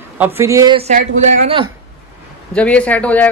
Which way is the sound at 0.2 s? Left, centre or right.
Centre.